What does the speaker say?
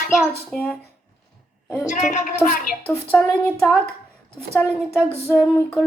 Spać, nie? To wcale nie tak, że mój kolega.